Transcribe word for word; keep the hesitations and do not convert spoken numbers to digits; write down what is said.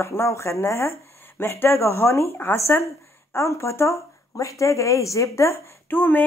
شرحناها وخدناها. محتاجة honey عسل، and butter، ومحتاجة إيه؟ زبدة to.